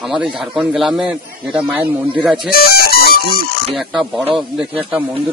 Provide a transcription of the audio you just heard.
আমাদের ঝাড়খণ্ড গ্রামে যেটা মায়ের মন্দির আছে, যে একটা বড় দেখে একটা মন্দির।